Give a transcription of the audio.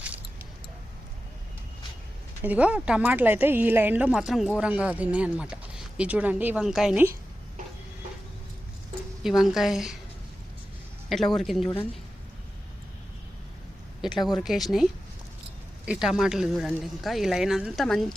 ఇదిగో టమాటాలు అయితే ఈ లైన్లో మాత్రం ఘోరంగా తిన్నాయి అనమాట. ఇది చూడండి, ఈ వంకాయ ఎట్లా కొరికింది చూడండి, ఇట్లా కొరికేసినాయి. ఈ టమాటాలు చూడండి, ఇంకా ఈ లైన్ అంతా మంచి.